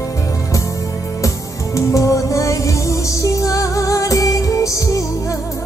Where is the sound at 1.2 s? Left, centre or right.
Left.